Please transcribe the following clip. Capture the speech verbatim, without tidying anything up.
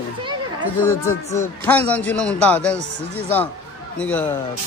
这这这这这看上去那么大，但是实际上那个。